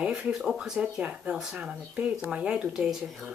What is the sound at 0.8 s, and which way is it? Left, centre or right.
Speech, right.